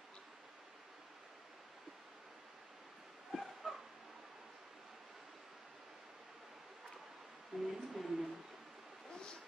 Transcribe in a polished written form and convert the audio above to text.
Ayan.